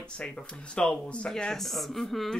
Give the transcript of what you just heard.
Lightsaber from the Star Wars section of